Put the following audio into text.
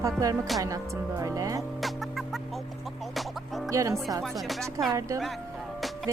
Kapaklarımı kaynattım böyle. Yarım saat sonra çıkardım.